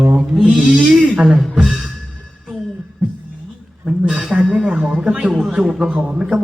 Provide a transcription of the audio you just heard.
อม อี อะไร จูบผี มันเหมือนกันนั่นแหละหอมกับจูบจูบกับหอมมันก็